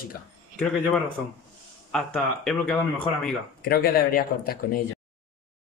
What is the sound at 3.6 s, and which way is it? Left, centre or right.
Speech, left.